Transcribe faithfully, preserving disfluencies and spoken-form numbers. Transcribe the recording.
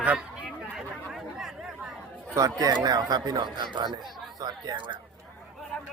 ครับ สอดแจงแล้วครับพี่น้องครับตอนนี้สอดแจงแล้ว